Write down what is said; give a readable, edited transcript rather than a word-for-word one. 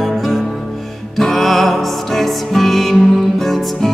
Das des Himmels.